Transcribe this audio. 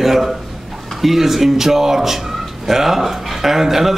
He is in charge. Yeah? And another.